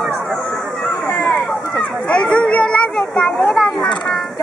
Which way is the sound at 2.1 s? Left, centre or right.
Centre.